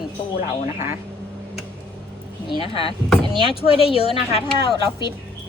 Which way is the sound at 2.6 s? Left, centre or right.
Left.